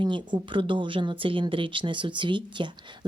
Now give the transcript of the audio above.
У продовжено циліндричне суцвіття.